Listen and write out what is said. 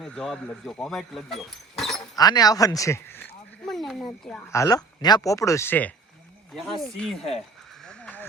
જવાબ લખજો, કોમેન્ટ લખજો. આને આવવાનું છે. મને નથી. હાલો, ત્યાં પોપડું છે. યહાં સિંહ હૈ.